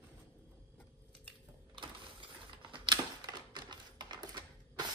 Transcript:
(no speech)